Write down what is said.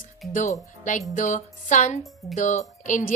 The, like the sun, the India.